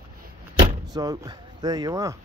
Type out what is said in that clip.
So there you are.